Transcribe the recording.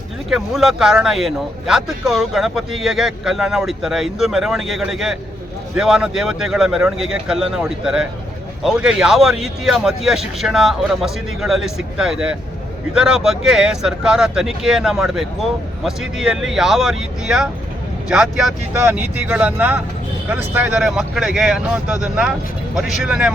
ಇದಕ್ಕೆ ಮೂಲ ಕಾರಣ ಏನು? ಯಾತಕ್ಕೆ ಅವರು ಗಣಪತಿಗೆ ಕಲ್ಲನ್ನು ಹೊಡಿತಾರೆ, ಹಿಂದೂ ಮೆರವಣಿಗೆಗಳಿಗೆ, ದೇವಾನು ದೇವತೆಗಳ ಮೆರವಣಿಗೆಗೆ ಕಲ್ಲನ್ನು ಹೊಡಿತಾರೆ? ಅವ್ರಿಗೆ ಯಾವ ರೀತಿಯ ಮತೀಯ ಶಿಕ್ಷಣ ಅವರ ಮಸೀದಿಗಳಲ್ಲಿ ಸಿಗ್ತಾ ಇದೆ? ಇದರ ಬಗ್ಗೆ ಸರ್ಕಾರ ತನಿಖೆಯನ್ನು ಮಾಡಬೇಕು. ಮಸೀದಿಯಲ್ಲಿ ಯಾವ ರೀತಿಯ ಜಾತ್ಯತೀತ ನೀತಿಗಳನ್ನು ಕಲಿಸ್ತಾ ಇದ್ದಾರೆ ಮಕ್ಕಳಿಗೆ ಅನ್ನುವಂಥದ್ದನ್ನು ಪರಿಶೀಲನೆ.